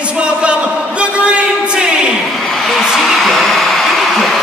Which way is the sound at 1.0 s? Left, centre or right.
Centre.